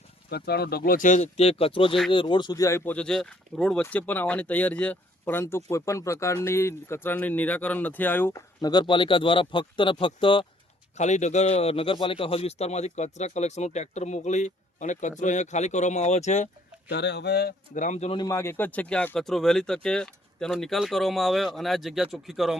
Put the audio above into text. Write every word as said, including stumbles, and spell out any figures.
કચરાનો ઢગલો છે તે કચરો છે તે રોડ સુધી આવી પહોંચે છે. રોડ વચ્ચે પણ આવવાની તૈયારી છે, પરંતુ કોઈપણ પ્રકારની કચરાની નિરાકરણ નથી આવ્યું. નગરપાલિકા દ્વારા ફક્ત ને ફક્ત ખાલી નગર નગરપાલિકા હદ વિસ્તારમાંથી કચરા કલેક્શનનું ટ્રેક્ટર મોકલી અને કચરો અહીંયા ખાલી કરવામાં આવે છે. ત્યારે હવે ગ્રામજનોની માગ એક જ છે કે આ કચરો વહેલી તકે તેનો નિકાલ કરવામાં આવે અને આ જગ્યા ચોખ્ખી કરવામાં.